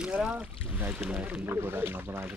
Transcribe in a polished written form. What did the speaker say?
Ngai kena singgu ko rak na bra.